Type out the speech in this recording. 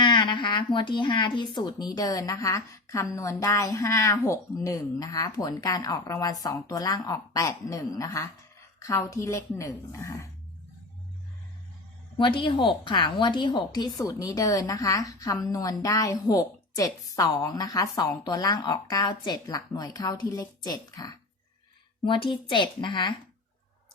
5นะคะงวดที่ 5 ที่สูตรนี้เดินนะคะคำนวณได้ 5 6 1 นะคะ ผลการออกรางวัล 2 ตัวล่างออก 8 1 นะคะ เข้าที่เลข 1 นะคะ งวดที่ 6 ค่ะ งวดที่ 6 ที่สูตรนี้เดินนะคะคำนวณได้ 6 7 2 นะคะ 2 ตัวล่างออก 9 7 หลักหน่วยเข้าที่เลข 7 ค่ะ งวดที่ 7 นะคะ